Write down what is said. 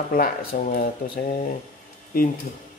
Lắp lại xong tôi sẽ in thử.